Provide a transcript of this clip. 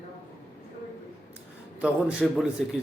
তখন সে বলেছে কি।